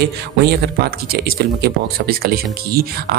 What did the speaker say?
वहीं अगर बात की जाए इस फिल्म के box office collection की,